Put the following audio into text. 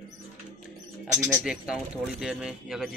अभी मैं देखता हूँ थोड़ी देर में अगर।